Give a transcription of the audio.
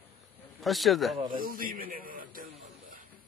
Кайсы жерде? Ылдый менен.